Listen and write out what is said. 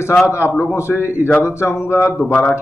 साथ आप लोगों से इजाज़त चाहूँगा। दोबारा।